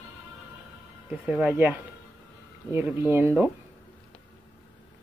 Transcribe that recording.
Que se vaya hirviendo.